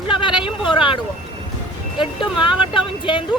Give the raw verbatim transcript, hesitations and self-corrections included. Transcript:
உள்ளவரையும் போராடுவோம். எட்டு மாவட்டமும் சேர்ந்து.